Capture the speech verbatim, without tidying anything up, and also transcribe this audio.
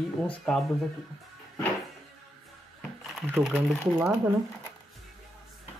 E uns cabos aqui. Jogando pro lado, né?